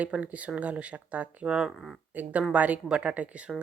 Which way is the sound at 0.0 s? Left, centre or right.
Right.